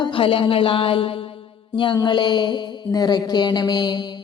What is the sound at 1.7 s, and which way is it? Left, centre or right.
Mantra, left.